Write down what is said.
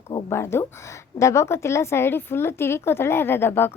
ಹೋಗಬಾರ್ದು. ದಬಾಕೋತಿಲ್ಲ, ಸೈಡಿಗೆ ಫುಲ್ಲು ತಿರಿಕೋತಾಳೆ, ಆದರೆ.